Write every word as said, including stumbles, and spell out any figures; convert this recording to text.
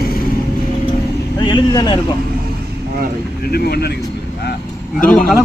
அது எழுதி தானே இருக்கும். ரெண்டுமே ஒன்றா நிற்கிறது. இந்த பக்கம்.